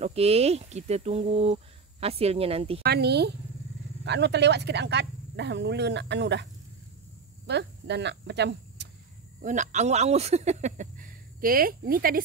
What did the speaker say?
Okey, kita tunggu hasilnya nanti. Ni Kak Noh terlewat sikit angkat. Dah mula nak anu dah. Apa? Dah nak macam nak angus-angus. Okey, ni tadi.